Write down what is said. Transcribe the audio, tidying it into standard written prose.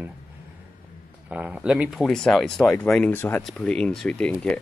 Let me pull this out. It started raining, so I had to pull it in so it didn't get